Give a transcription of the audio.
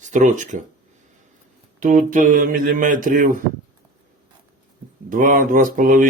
Строчка. Тут міліметрів 2-2,5.